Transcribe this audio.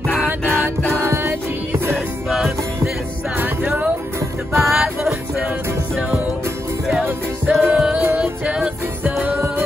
Na, na, na, Jesus loves me, this I know. The Bible tells me so, tells me so, tells me so.